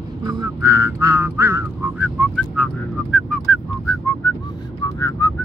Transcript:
(no speech)